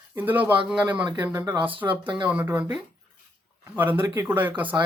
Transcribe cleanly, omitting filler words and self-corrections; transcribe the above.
ఇందులో భాగంగానే మనకేంటంటే రాష్ట్ర వ్యాప్తంగా ఉన్నటువంటి వారందరికీ కూడా యొక్క సహాయ